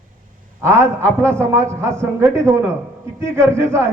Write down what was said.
आज आपला समाज हा संघटित होणं किती गरजेचं आहे.